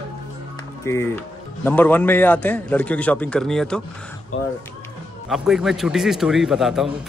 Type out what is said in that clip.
कि नंबर 1 में ये आते हैं लड़कियों की शॉपिंग करनी है तो। और आपको एक मैं छोटी सी स्टोरी बताता हूँ।